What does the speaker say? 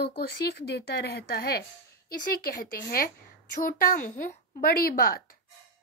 को सीख देता रहता है। इसे कहते हैं छोटा मुंह बड़ी बात।